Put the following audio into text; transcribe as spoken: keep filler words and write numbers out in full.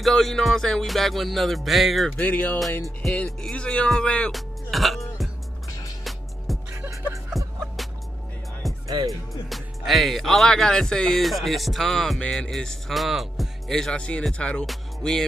Go, you know what I'm saying? We back with another banger video, and, and you see what I'm saying? Hey, hey, all I gotta say is it's time, man. It's time. As y'all see in the title, we in.